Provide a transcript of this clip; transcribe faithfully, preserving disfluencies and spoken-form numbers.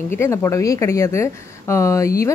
என்கிட்ட இந்த புடவையே கிடையாது. ஈவன்.